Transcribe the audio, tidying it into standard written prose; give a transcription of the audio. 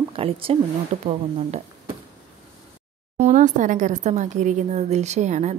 കളിച്ച് മുന്നോട്ട് പോകുന്നുണ്ട്. മൂന്നാം സ്ഥാനം കരസ്ഥമാക്കിയിരിക്കുന്നത് ദിൽഷയാണ്.